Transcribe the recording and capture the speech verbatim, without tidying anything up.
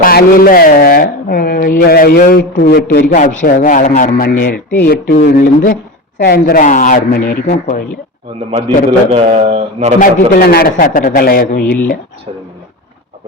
காலையில் ஏழு டு எட்டு வரைக்கும் அபிஷேகம் அலங்காரம் பண்ணி எடுத்து எட்டுலேருந்து சாயந்தரம் ஆறு மணி வரைக்கும் கோயில். அந்த மதியத்துல க- நட மத்தியத்தில் நட சாத்துறதெல்லாம் எதுவும் இல்லை. சரிங்க. அப்ப.